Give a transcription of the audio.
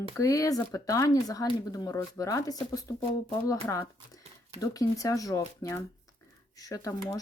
Думки, запитання, загальні, будемо розбиратися поступово. Павлоград до кінця жовтня. Що там може?